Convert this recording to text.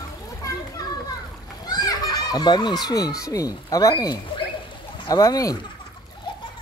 Abang Mi swing, swing. Abang Mi. Abang Mi.